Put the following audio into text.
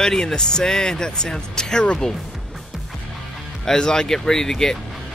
Dirty in the sand, that sounds terrible. As I get ready to get